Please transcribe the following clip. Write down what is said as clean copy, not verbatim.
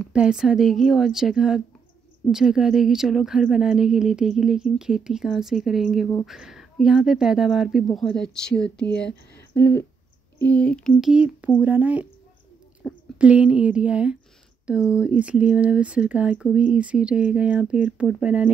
पैसा देगी और जगह जगह देगी, चलो घर बनाने के लिए देगी, लेकिन खेती कहाँ से करेंगे वो। यहाँ पे पैदावार भी बहुत अच्छी होती है, मतलब ये क्योंकि पूरा ना प्लेन एरिया है, तो इसलिए मतलब सरकार को भी ईज़ी रहेगा यहाँ पे एयरपोर्ट बनाने।